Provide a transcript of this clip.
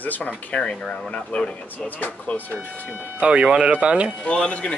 This one I'm carrying around, we're not loading it, so let's get it closer to me. Oh, you want it up on you? Well, I'm just going to